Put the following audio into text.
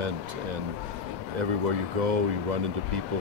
And everywhere you go, you run into people.